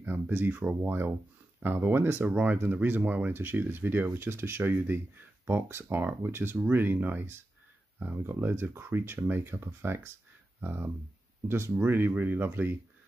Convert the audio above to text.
busy for a while. But when this arrived, and the reason why I wanted to shoot this video was just to show you the box art, which is really nice. We've got loads of creature makeup effects. Just really, really lovely.